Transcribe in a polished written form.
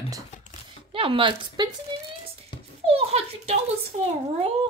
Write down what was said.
Now how expensive it is? $400 for a raw?